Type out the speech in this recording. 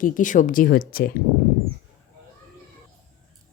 কী কী সবজি হচ্ছে।